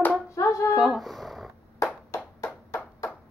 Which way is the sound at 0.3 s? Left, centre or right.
Left.